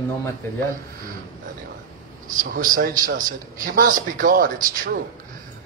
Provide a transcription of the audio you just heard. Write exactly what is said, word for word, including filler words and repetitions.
No material. Anyway, so Hussein Shah said, "He must be God, it's true."